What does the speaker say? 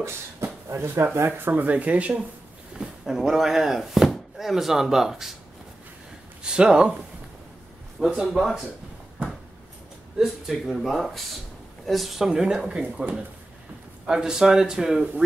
I just got back from a vacation, and what do I have? An Amazon box. So, let's unbox it. This particular box is some new networking equipment. I've decided to